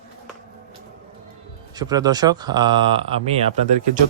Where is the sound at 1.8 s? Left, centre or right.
Centre.